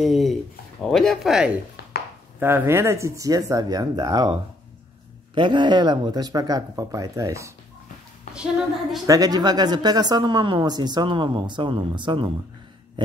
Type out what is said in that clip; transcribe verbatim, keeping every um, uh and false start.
Olha, pai. Tá vendo? A titia sabe andar, ó. Pega ela, amor. Traz pra cá com o papai, traz. Deixa eu andar, deixa Pega devagarzinho. Pega só numa mão, assim. Só numa mão. Só numa, só numa.